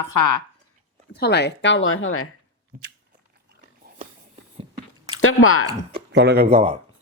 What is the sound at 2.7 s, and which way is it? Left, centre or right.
Speech, right.